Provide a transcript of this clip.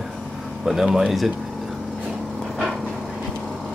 But never mind, is it?